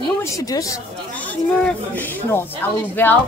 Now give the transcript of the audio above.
Noemen ze dus smurfsnot. Alhoewel,